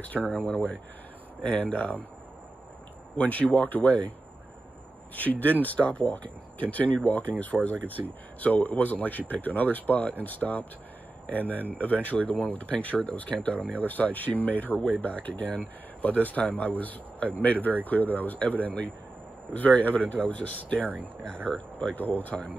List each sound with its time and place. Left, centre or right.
0.0 s speech: left
1.4 s speech: left
3.2 s speech: left
5.1 s speech: left
19.5 s speech: left
21.5 s speech: left
21.9 s speech: left